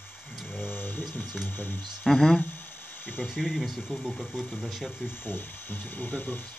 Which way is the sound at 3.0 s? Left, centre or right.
Left.